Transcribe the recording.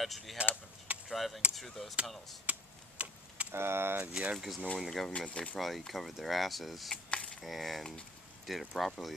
Tragedy happened driving through those tunnels. Yeah, because knowing the government, they probably covered their asses and did it properly.